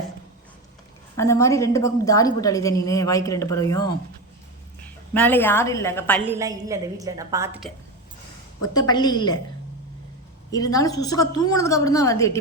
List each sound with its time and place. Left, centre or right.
1.1 s a woman's voice: centre
5.1 s a woman's voice: centre
6.2 s a woman's voice: centre
8.7 s a woman's voice: centre
10.5 s a woman's voice: centre